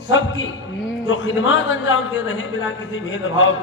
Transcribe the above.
सबकी जो खिदमात अंजाम दे रहे हैं बिना किसी भेदभाव।